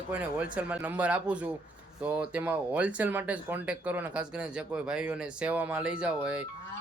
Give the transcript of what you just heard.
કોઈને હોલસેલમાં નંબર આપું છું તો તેમાં હોલસેલ માટે જ કોન્ટેક્ટ કરો અને ખાસ કરીને જે કોઈ ભાઈઓને સેવામાં લઈ જાવ હોય.